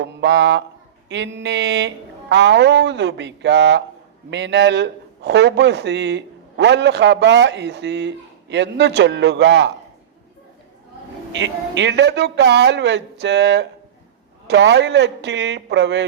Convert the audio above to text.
ഇന്നി അഊദു ബിക മിനൽ ഖുബ്സി വൽ ഖബായിസി എന്ന് ചൊല്ലുക. ഇടതുകാൽ വെച്ച് ടോയ്ലറ്റിൽ.